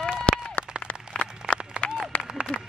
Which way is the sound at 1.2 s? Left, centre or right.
Left.